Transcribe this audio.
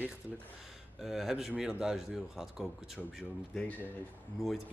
Lichtelijk. Hebben ze meer dan €1000 gehad, koop ik het sowieso niet. Deze heeft nooit